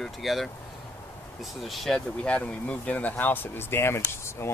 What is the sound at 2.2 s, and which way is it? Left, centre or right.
Speech, centre.